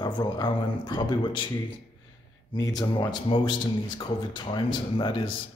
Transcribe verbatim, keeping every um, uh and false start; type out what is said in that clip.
Avril Allen probably what she needs and wants most in these COVID times, and that is